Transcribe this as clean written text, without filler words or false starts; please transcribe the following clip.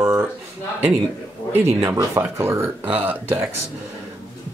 Any number of 5-color decks.